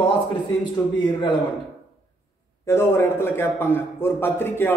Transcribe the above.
Asked seems to be irrelevant. ஏதோ ஒரு இடத்துல கேட்பாங்க, ஒரு பத்திரிகையாளர்.